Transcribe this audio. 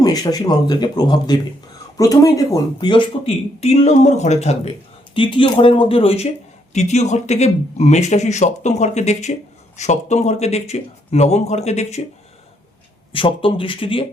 মেষ রাশির মানুষদেরকে প্রভাব দেবে। প্রথমেই দেখুন, বৃহস্পতি 3 নম্বর ঘরে থাকবে, তৃতীয় ঘরের মধ্যে রয়েছে। তৃতীয় ঘর থেকে মেষ রাশির সপ্তম ঘরকে দেখছে, সপ্তম ঘরকে দেখছে, নবম ঘরকে দেখছে সপ্তম দৃষ্টি দিয়ে।